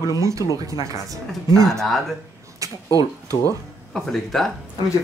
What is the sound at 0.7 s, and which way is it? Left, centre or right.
Speech, right.